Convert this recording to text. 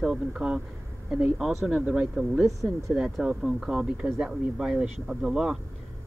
Telephone call, and they also don't have the right to listen to that telephone call because that would be a violation of the law.